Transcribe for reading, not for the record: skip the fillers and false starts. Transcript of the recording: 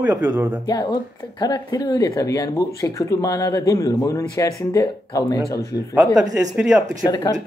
Yapıyordu orada. Yani o karakteri öyle tabii. Yani bu şey kötü manada demiyorum. Oyunun içerisinde kalmaya çalışıyor sürekli. Hatta biz espri yaptık. Sarı kart.